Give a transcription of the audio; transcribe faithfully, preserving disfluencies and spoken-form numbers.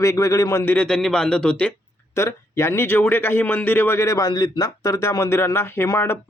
वेगवेगळी मंदिरे त्यांनी बांधत होते. तर यांनी जेवढे काही मंदिरे वगैरे बांधलीत ना, तर त्या मंदिरांना हेमाड.